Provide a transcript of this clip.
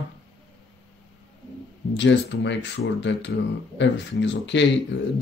Just to make sure that everything is okay.